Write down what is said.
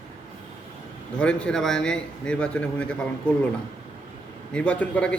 ধরেন সেনাবাহিনী নির্বাচনে ভূমিকা পালন করলো না, নির্বাচন করা কি?